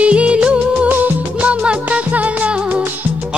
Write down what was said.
මමත සලා.